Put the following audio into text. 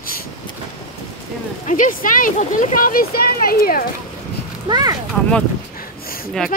I'm just standing because look at all this sand right here. Mom. Amot.